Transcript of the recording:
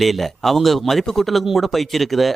நிலையில அவங்க மதிப்பு கூட்டலுக்கும் கூட பயிற்சி இருக்குது.